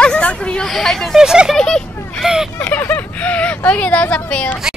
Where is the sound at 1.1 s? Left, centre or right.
Centre.